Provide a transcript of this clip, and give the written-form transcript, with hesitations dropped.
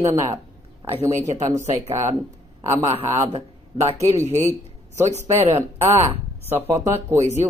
Nanato. A jumentinha tá no cercado, amarrada, daquele jeito, só te esperando. Ah, só falta uma coisa, viu?